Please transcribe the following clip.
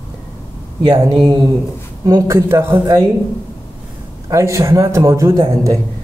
يعني ممكن تاخذ اي شحنات موجودة عندك.